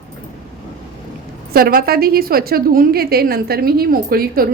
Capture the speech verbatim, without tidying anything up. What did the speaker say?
सर्वात आधी ही स्वच्छ धुवून घेते, नंतर मी ही मोकळी करून.